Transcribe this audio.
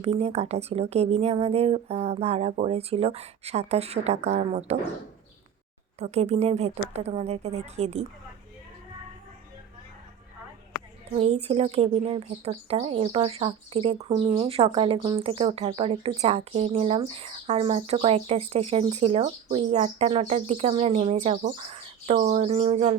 কেবিনে কাটা ছিল। কেবিনে আমাদের ভাড়া পড়েছিল 2700 টাকার মতো। তো কেবিনের ভেতরটা তোমাদেরকে দেখিয়ে দিই। তো এই ছিল কেবিনের ভেতরটা। এরপর শান্তিরে ঘুমিয়ে সকালে ঘুম থেকে ওঠার পর একটু চা খেয়ে নিলাম। আর মাত্র কয়েকটা স্টেশন ছিল, ওই 8টা 9টার দিকে আমরা নেমে যাব। তো নিউ।